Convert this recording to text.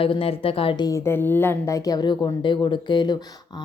വൈകുന്നേരത്തെ കടി ഇതെല്ലാം ഉണ്ടാക്കി അവർക്ക് കൊണ്ടുപോയി കൊടുക്കലും.